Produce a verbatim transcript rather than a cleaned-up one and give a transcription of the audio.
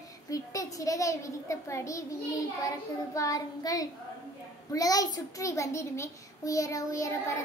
விட்டு சிறகை விரித்தபடி விண்ணில் பறக்குது பாருங்கள். உலகை சுற்றி வந்திடுமே உயர உயர பறந்து.